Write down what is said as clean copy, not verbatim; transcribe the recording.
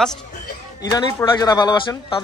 ইরানি product যারা ভালোবাসেন তাদের।